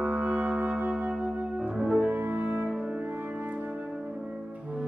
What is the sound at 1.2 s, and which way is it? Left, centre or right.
Music, right.